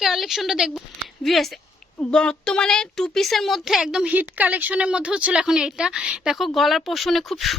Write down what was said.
কালেকশনটা দেখবো ভিউয়ার্স। বর্তমানে টু পিসের মধ্যে একদম হিট কালেকশনের মধ্যে হচ্ছিল এখন এইটা। দেখো, গলার পোর্শনে খুব।